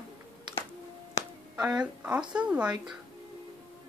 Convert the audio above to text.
I also like